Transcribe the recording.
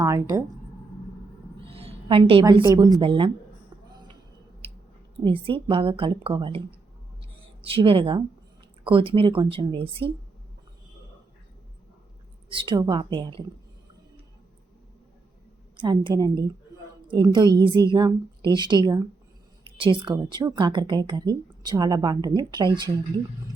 Salt, 1 table spoon బెల్లం వేసి బాగా కలుపుకోవాలి. చివరగా కొత్తిమీర కొంచెం వేసి స్టవ్ ఆపేయాలి. అంతేనండి, ఎంతో ఈజీగా టేస్టీగా చేసుకోవచ్చు కాకరకాయ కర్రీ. చాలా బాగుంటుంది, ట్రై చేయండి.